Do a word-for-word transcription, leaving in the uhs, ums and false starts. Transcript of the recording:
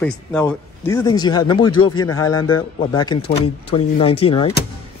Now, these are things you had. Remember we drove here in the Highlander, what, back in twenty, twenty nineteen, right?